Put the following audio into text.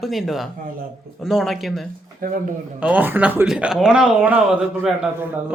നിന്റെതാ? ആ ലാപ്പ്. ഒന്ന് ഓണാക്കിയെന്ന്. വേണ്ട വേണ്ട. ഓണാവൂല. ഓണാവും ഓണാവും, അതിപ്പോ വേണ്ടാത്തോണ്ട് അത്.